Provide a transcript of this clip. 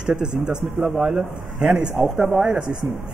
Städte sind das mittlerweile. Herne ist auch dabei, das ist ein